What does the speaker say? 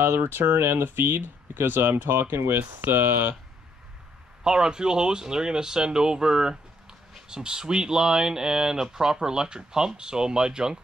The return and the feed, because I'm talking with Hot Rod Fuel Hose, and they're gonna send over some sweet line and a proper electric pump, so my junk